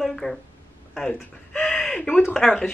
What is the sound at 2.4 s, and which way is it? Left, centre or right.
Speech, centre.